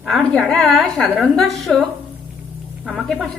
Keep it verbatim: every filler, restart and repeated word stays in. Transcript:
আর যারা সাধারণ দর্শক, আমাকে পাশে।